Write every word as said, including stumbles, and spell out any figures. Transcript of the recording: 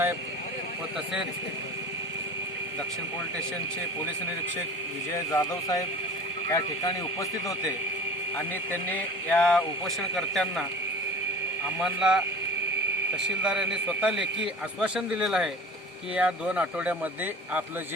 साहेब व तसेच दक्षिण पोलीस स्टेशनचे पोलीस निरीक्षक विजय जाधव साहेब या ठिकाणी उपस्थित होते आणि त्यांनी या उपोषणकर्त्यांना आम्हाला तहसीलदार यांनी स्वतः लेखी आश्वासन दिलेलं आहे की या दोन आठवड्यामध्ये आपलं जे.